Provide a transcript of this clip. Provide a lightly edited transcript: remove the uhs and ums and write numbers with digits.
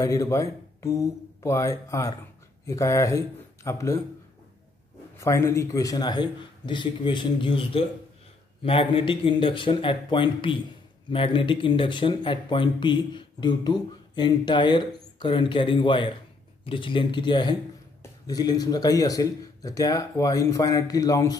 Divided by 2 pi r. हे काय आहे? आपलं फायनल इक्वेशन आहे. This equation gives the magnetic induction at point P, magnetic induction at point P due to entire current carrying wire, ज्याची length किती आहे, ज्याची length समजा काही असेल, तर त्या इन्फायनाइटली लॉंग.